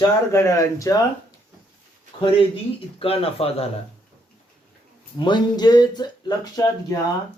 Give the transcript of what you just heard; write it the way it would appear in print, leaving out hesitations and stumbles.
चार घड्याळांच्या खरेदी इतका नफा झाला. म्हणजेच लक्षात घ्या.